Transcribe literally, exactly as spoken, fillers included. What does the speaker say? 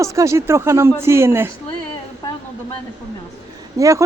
Скажіть трохи нам ціни. Прийшли, певно, до мене по м'ясу. Ні, я.